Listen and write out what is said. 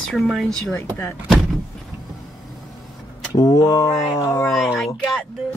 Just reminds you like that. Whoa. All right, I got this.